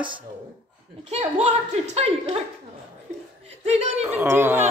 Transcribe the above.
No. I can't walk, they're tight, look. They don't even do well.